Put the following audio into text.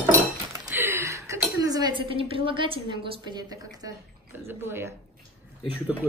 Как это называется? Это не прилагательное, господи, это как-то забыла я. Ищу такое.